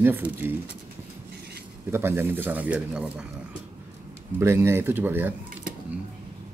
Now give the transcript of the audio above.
Fuji. Kita panjangin ke sana biarin nggak apa-apa. Blanknya itu coba lihat.